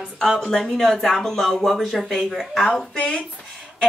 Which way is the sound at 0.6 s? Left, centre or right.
Centre.